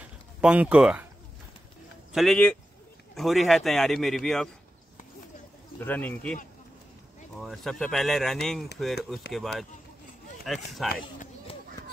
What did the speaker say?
पंक। चलिए जी, हो रही है तैयारी मेरी भी अब रनिंग की, और सबसे पहले रनिंग, फिर उसके बाद एक्सरसाइज।